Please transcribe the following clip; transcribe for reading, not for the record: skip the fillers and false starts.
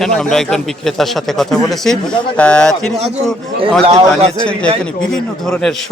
আমরা একজন বিক্রেতার সাথে কথা বলেছি, তিনি কিন্তু আমাকে জানিয়েছেন যে এখানে বিভিন্ন ধরনের।